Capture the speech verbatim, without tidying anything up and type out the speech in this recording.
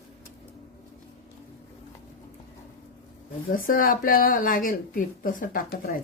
जसं आपल्याला लागेल पीठ तसं टाकत राहायचं.